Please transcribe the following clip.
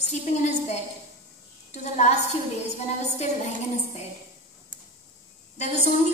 Sleeping in his bed, to the last few days when I was still lying in his bed. There was only